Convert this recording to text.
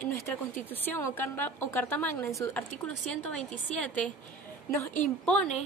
Nuestra Constitución o Carta Magna en su artículo 127 nos impone.